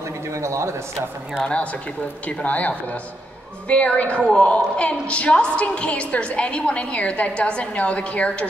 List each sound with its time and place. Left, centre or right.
0.3 s a man's voice: right
1.4 s a woman's voice: centre